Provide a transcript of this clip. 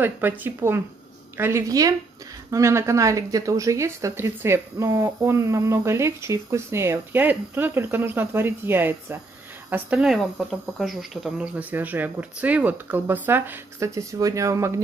По типу оливье. Но у меня на канале где-то уже есть этот рецепт, но он намного легче и вкуснее. Вот туда только нужно отварить яйца. Остальное я вам потом покажу, что там нужно: свежие огурцы, вот колбаса. Кстати, сегодня в